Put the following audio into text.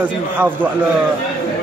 لازم نحافظوا على.